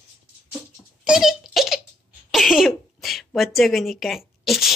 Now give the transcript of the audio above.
못 적으니까.